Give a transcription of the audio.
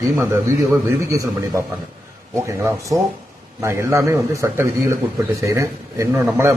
Team அந்த வீடியோவை verification பண்ணி பார்ப்பாங்க. ஓகேங்களா? ஸோ நான் எல்லாமே வந்து சட்ட விதிகளுக்கு உட்பட்டு செய்கிறேன். என்ன நம்மளை.